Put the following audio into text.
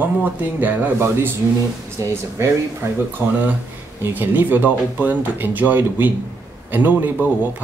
One more thing that I like about this unit is that it's a very private corner and you can leave your door open to enjoy the wind, and no neighbor will walk past.